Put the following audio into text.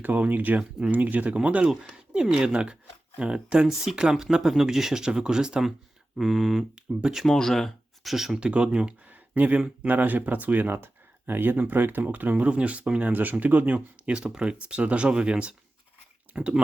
Nigdzie tego modelu. Niemniej jednak ten C-clamp na pewno gdzieś jeszcze wykorzystam. Być może w przyszłym tygodniu. Nie wiem, na razie pracuję nad jednym projektem, o którym również wspominałem w zeszłym tygodniu. Jest to projekt sprzedażowy, więc